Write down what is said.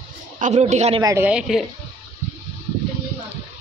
अब रोटी खाने बैठ गए।